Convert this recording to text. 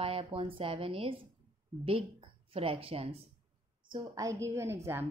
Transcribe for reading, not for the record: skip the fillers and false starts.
Upon 7 is big fractions. So I give you an example.